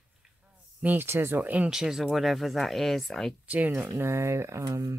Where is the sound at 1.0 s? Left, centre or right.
Right.